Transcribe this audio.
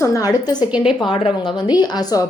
சொன்ன அடுத்த செகண்டே பாடுறவங்க வந்து.